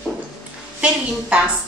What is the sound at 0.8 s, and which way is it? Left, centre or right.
Speech, centre.